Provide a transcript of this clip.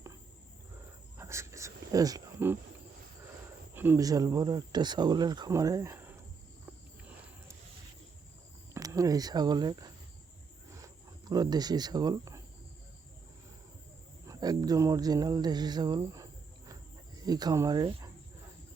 আজকে চলে আসলাম বিশাল বড় একটা ছাগলের খামারে। এই ছাগলের পুরো দেশি ছাগল, একদম অরিজিনাল দেশি ছাগল। এই খামারে।